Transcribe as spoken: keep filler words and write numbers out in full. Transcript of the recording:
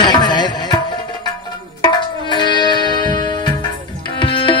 साहेब.